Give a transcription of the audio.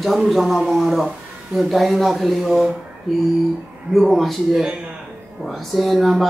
ကျောင်းသူကျောင်းသားပေါင်းကတော့ တိုင်းရင်းသားကလေးရော ဒီမြို့ပေါ်မှာရှိတဲ့ ဟိုဆင်းရဲနွမ်းပါ